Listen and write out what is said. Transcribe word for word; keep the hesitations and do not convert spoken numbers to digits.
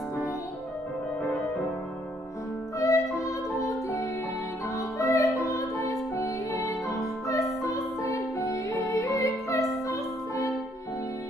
Et matutina viva destino, questo servì, questo servì.